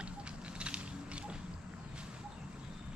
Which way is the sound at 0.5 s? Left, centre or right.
Right.